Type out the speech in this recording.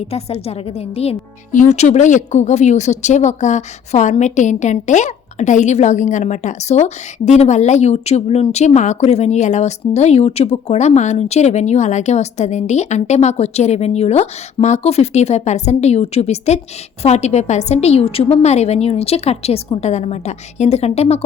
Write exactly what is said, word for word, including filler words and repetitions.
అయితే అసలు జరగదండి. యూట్యూబ్లో ఎక్కువగా వ్యూస్ వచ్చే ఒక ఫార్మెట్ ఏంటంటే డైలీ వ్లాగింగ్ అనమాట. సో దీనివల్ల యూట్యూబ్ నుంచి మాకు రెవెన్యూ ఎలా వస్తుందో యూట్యూబ్కి కూడా మా నుంచి రెవెన్యూ అలాగే వస్తుందండి. అంటే మాకు వచ్చే రెవెన్యూలో మాకు fifty five percent YouTube ఇస్తే forty five percent YouTube మా రెవెన్యూ నుంచి కట్ చేసుకుంటుంది అనమాట. ఎందుకంటే మాకు.